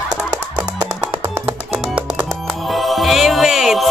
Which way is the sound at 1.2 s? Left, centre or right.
Right.